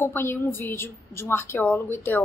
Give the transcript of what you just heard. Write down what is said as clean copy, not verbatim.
Acompanhei um vídeo de um arqueólogo e teólogo.